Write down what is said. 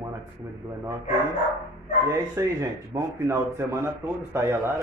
Aqui comida do Enoque aí. E é isso aí, gente. Bom final de semana a todos. Tá aí a Lara.